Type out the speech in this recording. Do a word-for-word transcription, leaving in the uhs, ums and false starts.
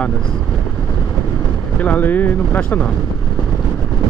Aquilo ali não presta não.